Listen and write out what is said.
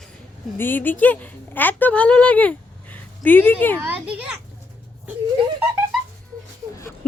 দিদিকে এত ভালো লাগে দিদিকে। আমার দিকে।